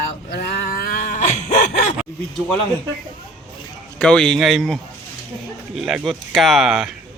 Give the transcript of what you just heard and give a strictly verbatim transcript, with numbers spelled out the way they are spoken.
Video ka lang eh. Ikaw, ingay mo. Lagot ka.